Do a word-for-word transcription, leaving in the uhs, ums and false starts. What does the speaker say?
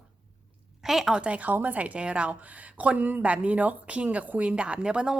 ให้เอาใจเขามาใส่ใจเรา คนแบบนี้เนาะ King กับ Queen ดาบเนี่ยต้อง